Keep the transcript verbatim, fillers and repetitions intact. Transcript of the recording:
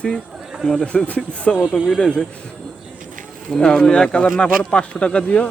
আমার ইচ্ছা মতো মিলেছে। এক হাজার না পারো পাঁচশো টাকা দিও।